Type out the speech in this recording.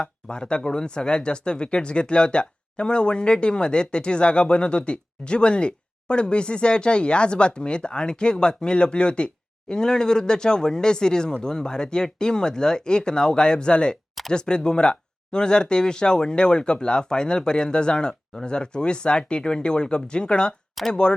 भारताकडून सगळ्यात जास्त विकेट्स घेतल्या होत्या. त्यामुळे वन डे टीममध्ये त्याची जागा बनत होती, जी बनली. पण बीसीसीआयच्या याच बातमीत आणखी एक बातमी लपली होती. इंग्लंड विरुद्धच्या वन डे सिरीजमधून भारतीय टीममधलं एक नाव गायब झालंय, Jasprit Bumrah. 2023च्या one day world कपला फायनलपर्यंत जाणं, 2024चा T20 world cup जिंकणं आणि बॉर्डर.